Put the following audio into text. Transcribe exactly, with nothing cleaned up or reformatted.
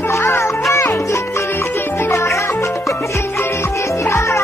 All right!